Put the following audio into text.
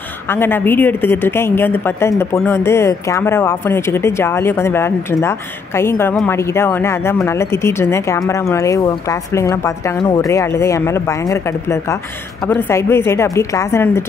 அங்கே நான் வீடியோ எடுத்துக்கிட்டு இருக்கேன். இங்கே வந்து பார்த்தா இந்த பொண்ணு வந்து கேமராவை ஆஃப் பண்ணி வச்சுக்கிட்டு ஜாலியாக உட்காந்து விளையாண்டுட்டு இருந்தா. கையும் களவுமா மாட்டிக்கிட்டா. உடனே அதான் நல்லா திட்டிகிட்டு இருந்தேன். கேமரா முன்னாலே கிளாஸ் பிள்ளைங்களாம் பார்த்துட்டாங்கன்னு ஒரே அழுகை, என் மேலே பயங்கர கடுப்பில் இருக்கா. அப்புறம் side by side அப்படியே கிளாஸ் நடந்துட்டு.